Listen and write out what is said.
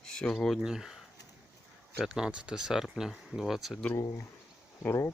Сьогодні 15 серпня 2022 року.